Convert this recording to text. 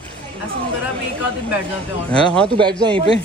ऐसा लग रहा है अभी एक आध दिन बैठ जाते हैं और। हाँ हाँ तू बैठ जा यहीं पे।